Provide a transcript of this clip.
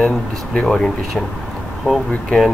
Display orientation. Hope we can.